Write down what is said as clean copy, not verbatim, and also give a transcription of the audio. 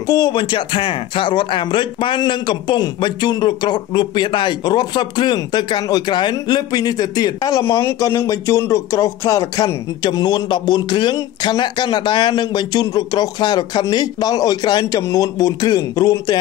គួរបញ្ជាក់ថាសហរដ្ឋអាមេរិកបាននឹងកំពុងបញ្ជូនរថក្រោះរថពាសដែករាប់សិបគ្រឿងទៅកាន់អ៊ុយក្រែន។ លើសពីនេះទៅទៀត អាល្លឺម៉ង់ក៏នឹងបញ្ជូនរថក្រោះខ្លារខិនចំនួន14គ្រឿង ខណៈកាណាដានឹងបញ្ជូនរថក្រោះខ្លារខិននេះដល់អ៊ុយក្រែនចំនួន4គ្រឿង រួមទាំ